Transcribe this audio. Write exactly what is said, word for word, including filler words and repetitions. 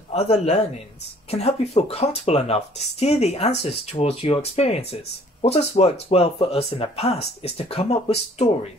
Other learnings can help you feel comfortable enough to steer the answers towards your experiences. What has worked well for us in the past is to come up with stories.